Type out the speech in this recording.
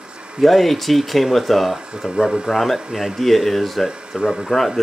The IAT came with a rubber grommet, and the idea is that the rubber grommet,